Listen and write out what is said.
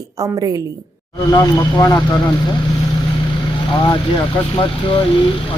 અમરેલી. મારું નામ મકવાણા કરણ છે. આ જે અકસ્માત થયો એ.